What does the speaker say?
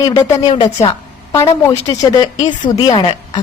ഇവിടെ തന്നെയുണ്ടച്ഛാ. പണം മോഷ്ടിച്ചത് ഈ സുധിയാണ്.